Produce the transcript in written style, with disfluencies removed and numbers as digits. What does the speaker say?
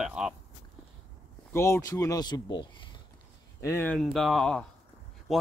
Up. Go to another Super Bowl. And, well,